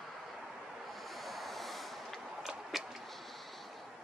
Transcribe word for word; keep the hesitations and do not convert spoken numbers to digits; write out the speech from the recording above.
(no speech)